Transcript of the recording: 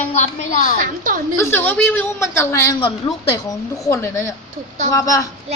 งรับไม่ได้ 3-1 รู้สึกว่าพี่วิวมันจะแรงกว่าลูกเตะของทุกคนเลยนะเนี่ย ถูกต้อง ว่าปะ